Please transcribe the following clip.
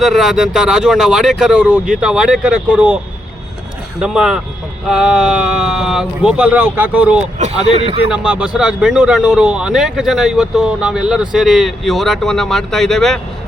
ಸೋದರರಾದಂಥ ರಾಜವಣ್ಣ ವಾಡೇಕರ್ ಅವರು, ಗೀತಾ ವಾಡೇಕರ್ ಅವರು, ನಮ್ಮ ಗೋಪಾಲರಾವ್ ಕಾಕವರು, ಅದೇ ರೀತಿ ನಮ್ಮ ಬಸವರಾಜ್ ಬೆಣ್ಣೂರಣ್ಣವರು, ಅನೇಕ ಜನ ಇವತ್ತು ನಾವೆಲ್ಲರೂ ಸೇರಿ ಈ ಹೋರಾಟವನ್ನು ಮಾಡ್ತಾ ಇದ್ದೇವೆ.